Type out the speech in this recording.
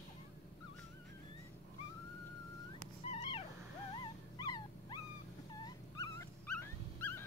(no speech)